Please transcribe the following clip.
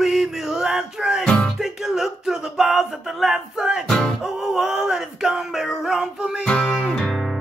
Read me last right. Take a look through the bars at the last sight. Oh, all that has gone very wrong for me.